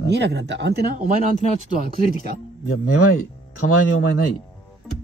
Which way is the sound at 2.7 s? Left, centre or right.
Left.